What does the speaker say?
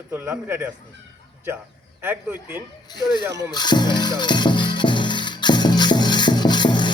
তুললাম, রেডি আসুন। যা, 1 2 3, চলে যা মমিন। চলো।